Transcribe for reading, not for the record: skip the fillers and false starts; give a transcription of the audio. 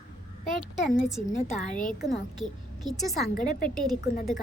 പെട്ടെന്ന് ചിന്നു താഴേക്ക് നോക്കി. കിച്ചു സങ്കടപ്പെട്ടിരിക്കുന്നത്.